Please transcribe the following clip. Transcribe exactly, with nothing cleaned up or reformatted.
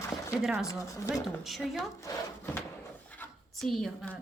Відразу ведучою. Ці е,